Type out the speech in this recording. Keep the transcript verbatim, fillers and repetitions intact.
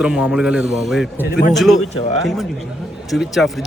మామూలుగా లేదు బాబాయ్. ఫ్రిడ్జ్ లో చూపించా. ఫ్రిడ్జ్.